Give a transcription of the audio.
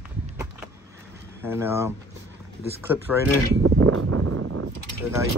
And it just clips right in. So now you